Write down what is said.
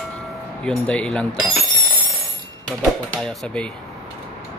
Hyundai Elantra. Baba po tayo sa bay.